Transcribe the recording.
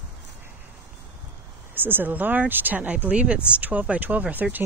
This is a large tent. I believe it's 12 by 12 or 13